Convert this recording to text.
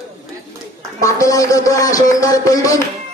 बाकीलाल के द्वारा सुंदर फील्डिंग।